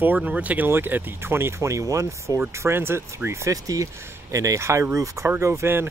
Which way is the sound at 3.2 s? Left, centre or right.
Right.